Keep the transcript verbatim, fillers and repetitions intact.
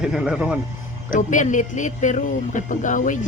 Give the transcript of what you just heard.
Ng laruan. Topi, ang liit-liit pero makipag-away.